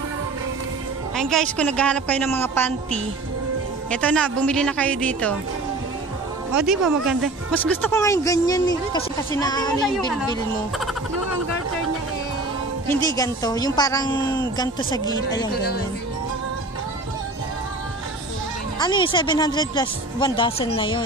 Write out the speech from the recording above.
Ayun guys, kung naghahanap kayo ng mga panty, ito na, bumili na kayo dito. O, di ba maganda? Mas gusto ko nga yung ganyan eh. Kasi na ano yung bilbil mo. Yung ang garter niya eh. Hindi ganto. Yung parang ganto sa gilid. Ayan, ganyan. Ano yung 700 plus 1 dozen na yun?